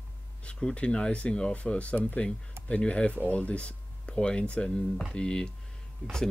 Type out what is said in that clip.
Scrutinizing of something, then you have all these points and the